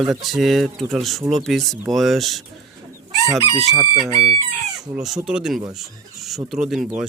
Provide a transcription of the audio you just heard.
যাচ্ছে total 16 piece, বয়স 26, 7, 16, 17 দিন বয়স, 17 দিন বয়স।